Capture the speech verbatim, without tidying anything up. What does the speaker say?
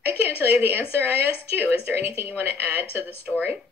I can't tell you the answer. I asked you. Is there anything you want to add to the story?